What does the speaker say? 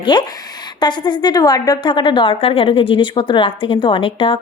তার সাথে সাথে একটা ওয়ার্ডরোব থাকাটা দরকার, কেন কি জিনিসপত্র রাখতে কিন্তু অনেকটা।